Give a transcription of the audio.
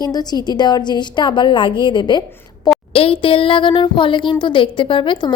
কিন্তু চিতি দেওয়ার জিনিসটা আবার লাগিয়ে দেবে। এই তেল লাগানোর ফলে কিন্তু দেখতে পারবে।